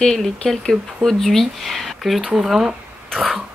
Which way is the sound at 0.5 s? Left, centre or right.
Centre.